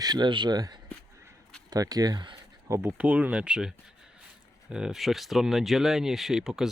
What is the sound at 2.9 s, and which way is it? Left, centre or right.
Speech, right.